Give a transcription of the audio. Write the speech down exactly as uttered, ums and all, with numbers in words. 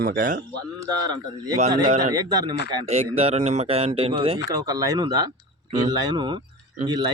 నిమ్మకాయ. వందార్ అంటారు ఇది. వందార్. ఏక్దార్ ఏక్దార్ నిమ్మకాయ అంటారు దీన్ని. ఏక్దార నిమ్మకాయ అంటే ఏంటిది? ఇక్కడ ఒక లైన్ ఉందా? ఈ లైను ఈ లైన్.